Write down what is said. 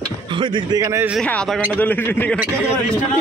ওই দিক দিয়ে এখানে এসে আধা ঘন্টা 40 মিনিট।